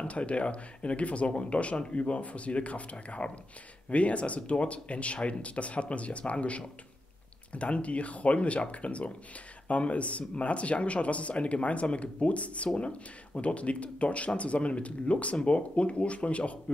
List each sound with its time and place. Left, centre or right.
0.0 s speech: left